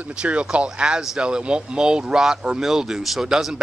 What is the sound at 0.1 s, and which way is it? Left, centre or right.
A man's voice, centre.